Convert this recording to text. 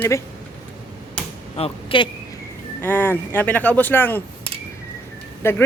Be. Okay. Yan. Yan, pinakaubos lang. The